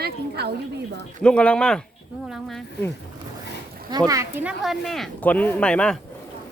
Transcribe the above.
มากินเขาวอยู่บีบ่ ลุงกำลังมา ลุงกำลังมา อืม มาถากกินน้ำเพลินแม่ ขนใหม่มา